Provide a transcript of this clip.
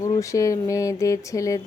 পুরুষের, মেয়েদের, ছেলেদের।